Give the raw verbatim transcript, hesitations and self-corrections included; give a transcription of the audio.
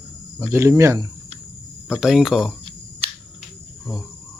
Madilim yan. Patayin ko. Oh.